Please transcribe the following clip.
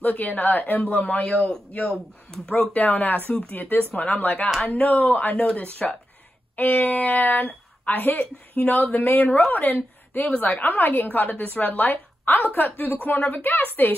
looking emblem on your broke down ass hoopty at this point. I'm like, I know this truck. And I hit, you know, the main road, and Dave was like, I'm not getting caught at this red light. I'm gonna cut through the corner of a gas station.